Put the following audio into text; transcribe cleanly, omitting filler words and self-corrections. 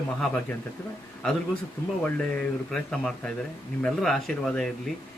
ಮಹಾಭಾಗ್ಯ ಅಂತ ಹೇಳ್ತಾರೆ. ಅದ್ರಗೋಸ್ಕರ ತುಂಬ ಒಳ್ಳೆಯ ಇವರು ಪ್ರಯತ್ನ ಮಾಡ್ತಾ ಇದ್ದಾರೆ. ನಿಮ್ಮೆಲ್ಲರ ಆಶೀರ್ವಾದ ಇರಲಿ.